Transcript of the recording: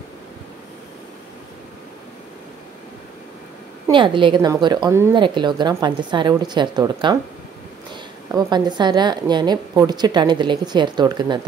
ഇനി അതിലേക്ക് നമുക്കൊരു 1.5 കിലോഗ്രാം പഞ്ചസാര കൂടി ചേർത്ത് കൊടുക്കാം. അപ്പോൾ പഞ്ചസാര ഞാൻ പൊടിച്ചിട്ടാണ് ഇതിലേക്ക് ചേർത്ത് കൊടുക്കുന്നത്.